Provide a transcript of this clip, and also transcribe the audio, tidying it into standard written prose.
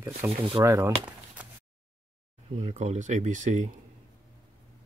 Get something to write on. I'm going to call this ABC.